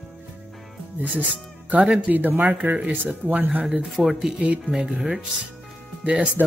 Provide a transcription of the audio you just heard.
This is currently the marker is at 148 megahertz. The